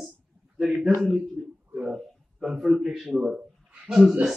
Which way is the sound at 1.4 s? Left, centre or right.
Centre.